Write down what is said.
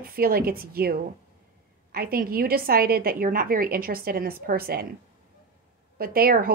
Feel like it's you. I think you decided that you're not very interested in this person, but they are